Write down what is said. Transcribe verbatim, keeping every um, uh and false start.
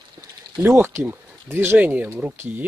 Легким движением руки.